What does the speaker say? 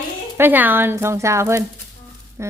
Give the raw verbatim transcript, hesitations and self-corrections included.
ไปสาวอันสองสาวเพิ่น เอ